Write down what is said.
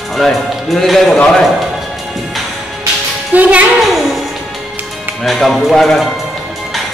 Ở đây, đưa cái cây của nó đây. Gì ngắn. Này, cầm qua coi.